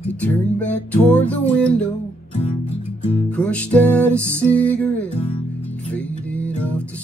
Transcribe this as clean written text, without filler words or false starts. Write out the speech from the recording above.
He turned back toward the window, crushed out his cigarette, and faded off to